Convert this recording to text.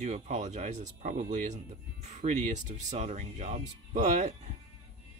Do apologize, this probably isn't the prettiest of soldering jobs, but